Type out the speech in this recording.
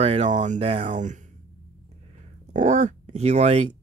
Right on down. Or if you like.